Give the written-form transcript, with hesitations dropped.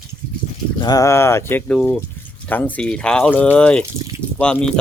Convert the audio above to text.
เช็คดูทั้งสี่เท้าเลย ว่ามี